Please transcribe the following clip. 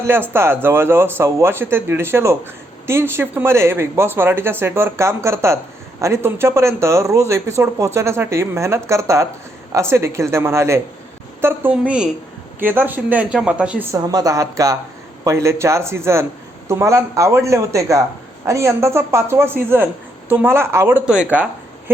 असता जवळजवळ 125 ते 150 लोक तीन शिफ्टमध्ये बिग बॉस मराठीच्या सेटवर काम करतात आणि तुमच्यापर्यंत रोज एपिसोड पोहोचवण्यासाठी मेहनत करतात, असे देखील ते म्हणाले. तर तुम्ही केदार शिंदे यांच्या मताशी सहमत आहात का? पहिले चार सीझन तुम्हाला आवडले होते का आणि यंदाचा पाचवा सीझन तुम्हाला आवडतोय का? हे?